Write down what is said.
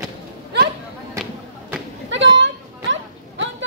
Gerak. Tegak. Gerak.